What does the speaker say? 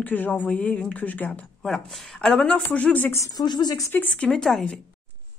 Que j'ai envoyée, une que je garde. Voilà. Alors maintenant, il faut que je vous explique ce qui m'est arrivé.